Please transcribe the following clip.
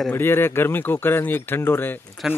बढ़िया रहे, गर्मी को करे नहीं, एक ठंडो रहे। ठंडो।